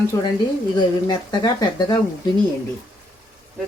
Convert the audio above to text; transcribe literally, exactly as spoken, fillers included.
చూడండి, ఇగో ఇవి మెత్తగా పెద్దగా ఉబ్బినాయండి.